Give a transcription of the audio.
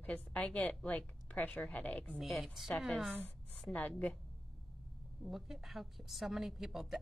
Because I get like pressure headaches if stuff is snug. Look at how cute. So many people.